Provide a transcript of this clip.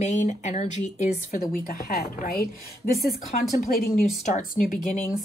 Main energy is for the week ahead, right? This is contemplating new starts, new beginnings.